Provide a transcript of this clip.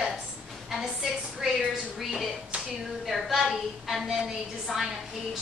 And the sixth graders read it to their buddy, and then they design a page.